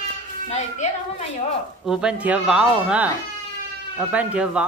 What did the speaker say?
Ua peb nrhiav vauv na. Peb nrhiav vauv.